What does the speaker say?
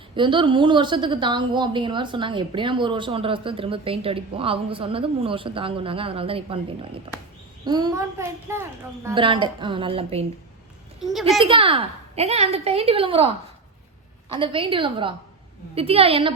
இது வந்து ஒரு 3 வருஷத்துக்கு தாங்கும் அப்படிங்கிற மாதிரி சொன்னாங்க. எப்படியும் நம்ம ஒரு வருஷம் 1.5 வருஷத்துல திரும்ப பெயிண்ட் அடிப்போம். அவங்க சொன்னது 3 வருஷம் தாங்குனாங்க. அதனால தான் நிப்பான் பெயிண்ட் வாங்கிட்டோம். பிராண்டு நல்ல பெயிண்ட். ரித்திகா, ஏங்க அந்த பெயிண்ட் விளம்பரம், அந்த பெயிண்ட் விளம்பரம். ரித்திகா என்ன?